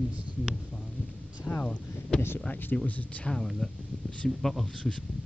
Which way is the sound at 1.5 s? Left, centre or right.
Left.